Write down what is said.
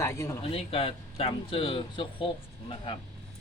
ยิ่งอร่อย อันนี้ก็ตำเจอเสื้อโคกนะครับ